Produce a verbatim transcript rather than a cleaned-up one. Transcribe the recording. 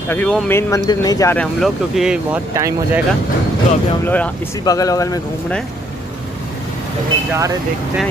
अभी वो मेन मंदिर नहीं जा रहे हैं हम लोग क्योंकि बहुत टाइम हो जाएगा, तो अभी हम लोग इसी बगल बगल में घूम रहे हैं, तो जा रहे देखते हैं।